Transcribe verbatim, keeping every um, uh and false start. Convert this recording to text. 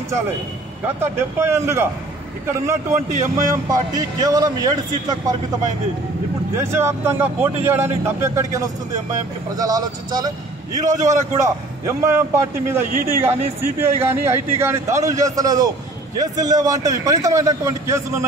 గత డెబ్బై ఏళ్ళుగా ఇక్కడ ఉన్నటువంటి ఎంఐఎం పార్టీ కేవలం ఏడు సీట్లకు పరిమితమైంది. ఇప్పుడు దేశవ్యాప్తంగా పోటీ చేయడానికి డబ్బు ఎక్కడికైనా వస్తుంది ఎంఐఎంకి? ప్రజలు ఆలోచించాలి. ఈ రోజు వరకు కూడా ఎంఐఎం పార్టీ మీద ఈడీ కానీ, సిబిఐ కానీ, IT కానీ దాడులు చేస్తలేదు. కేసులు లేవా అంటే విపరీతమైనటువంటి కేసులు ఉన్నాయి.